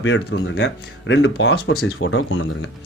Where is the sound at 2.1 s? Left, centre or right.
Left.